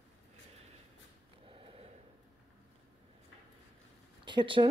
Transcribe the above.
Kitchen.